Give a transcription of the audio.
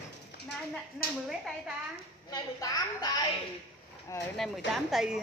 Nay mười mấy tây ta? Nay 18 tây. Nay 18 tây.